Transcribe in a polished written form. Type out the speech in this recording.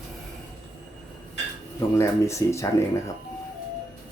โรงแรมมี 4 ชั้นเองนะครับ